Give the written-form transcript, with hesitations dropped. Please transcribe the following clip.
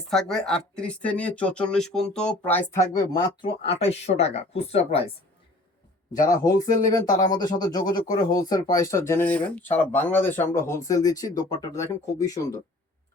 থাকবে 38 থেকে নিয়ে 44 পর্যন্ত। প্রাইস থাকবে মাত্র 2800 টাকা খুচরা প্রাইস। যারা হোলসেল নেবেন তারা আমাদের সাথে যোগাযোগ করে হোলসেল প্রাইসটা জেনে নেবেন। সারা বাংলাদেশে আমরা হোলসেল দিচ্ছি। দোপাট্টাটা দেখেন খুবই সুন্দর।